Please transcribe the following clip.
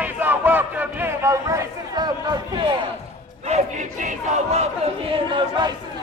Are welcome here, no racism, no fear. Refugees are welcome here, no racism.